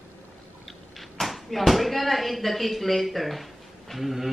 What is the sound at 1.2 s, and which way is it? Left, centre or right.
Basketball bounce, centre.